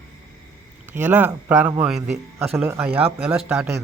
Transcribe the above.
ఎలా ప్రారంభమైంది, అసలు ఆ యాప్ ఎలా స్టార్ట్ అయింది?